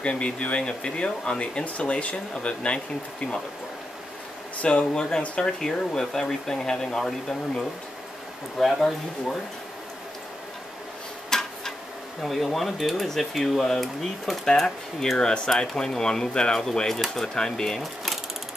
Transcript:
We're going to be doing a video on the installation of a 1950 motherboard. So we're going to start here with everything having already been removed. We'll grab our new board. Now what you'll want to do is if you re-put back your side plane, you'll want to move that out of the way just for the time being.